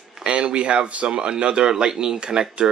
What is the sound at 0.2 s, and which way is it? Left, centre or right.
Speech, right.